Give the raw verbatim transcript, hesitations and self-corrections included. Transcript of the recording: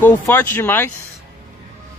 Ficou forte demais.